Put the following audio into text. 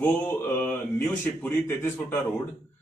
वो न्यू शिवपुरी 33 फुटा रोड।